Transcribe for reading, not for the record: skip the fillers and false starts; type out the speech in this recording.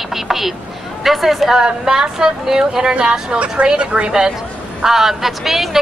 TPP. This is a massive new international trade agreement that's being